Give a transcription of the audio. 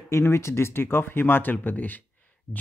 In which district of Himachal Pradesh?